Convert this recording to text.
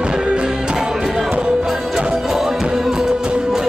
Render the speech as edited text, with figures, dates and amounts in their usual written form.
Carolina, just for you.